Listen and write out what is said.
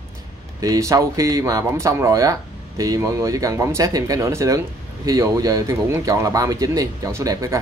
Thì sau khi mà bấm xong rồi á thì mọi người chỉ cần bấm set thêm cái nữa nó sẽ đứng. Thí dụ giờ Thiên Vũ muốn chọn là 39 đi, chọn số đẹp cái coi.